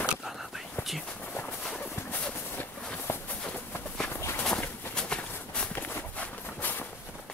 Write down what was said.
Куда надо идти?